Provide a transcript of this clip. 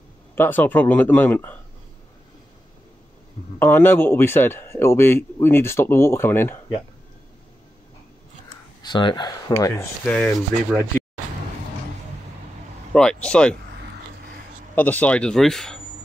That's our problem at the moment. And I know what will be said. It will be, we need to stop the water coming in. Yeah. So, right. They've ready. Right, so, other side of the roof.